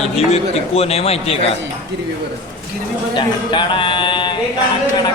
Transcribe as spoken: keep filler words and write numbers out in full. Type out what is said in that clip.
ही व्यक्ती कोण आहे माहितीये का? टाणा.